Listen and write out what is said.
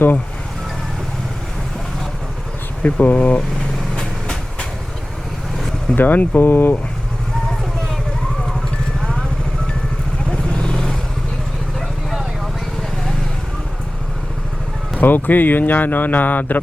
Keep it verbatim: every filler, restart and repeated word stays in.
To. Sige po. Daan po. Okay, yun nga no, na drop.